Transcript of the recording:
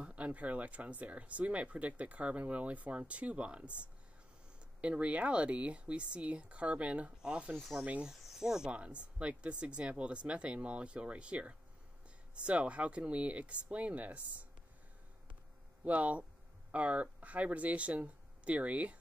unpaired electrons there. So we might predict that carbon would only form two bonds. In reality, we see carbon often forming four bonds, like this example, this methane molecule right here. So how can we explain this? Well, our hybridization theory